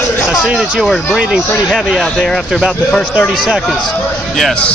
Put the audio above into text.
I see that you were breathing pretty heavy out there after about the first 30 seconds. Yes.